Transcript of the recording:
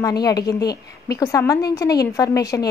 అని అడిగింది. మీకు సంబంధించిన ఇన్ఫర్మేషన్.